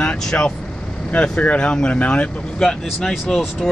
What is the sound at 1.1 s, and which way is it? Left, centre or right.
Speech, left.